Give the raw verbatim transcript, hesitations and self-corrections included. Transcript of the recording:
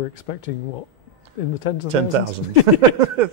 We're expecting what, in the tens of thousands? ten thousand.